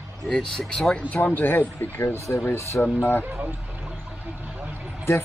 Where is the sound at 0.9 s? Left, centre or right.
Left.